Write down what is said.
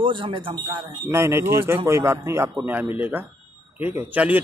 रोज हमें धमका रहे हैं। नहीं नहीं, ठीक है, कोई बात नहीं, आपको न्याय मिलेगा। ठीक है, चलिए।